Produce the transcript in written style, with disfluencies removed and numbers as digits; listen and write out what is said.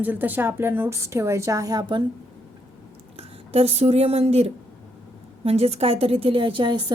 समजेल तशा आपल्या नोट्स ठेवायच्या आहे आपण. तर सूर्यमंदिर म्हणजेच काय, तर इथे लिहायचे आहे.